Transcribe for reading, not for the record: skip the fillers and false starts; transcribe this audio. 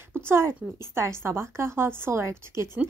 Bu tarifimi ister sabah kahvaltısı olarak tüketin,